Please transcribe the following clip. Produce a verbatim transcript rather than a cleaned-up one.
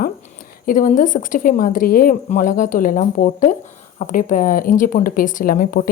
இது வந்து sixty five மாதிரியே மிளகாத்தூள் எல்லாம் போட்டு அப்படியே இப்போ இஞ்சி பூண்டு பேஸ்ட் எல்லாமே போட்டு.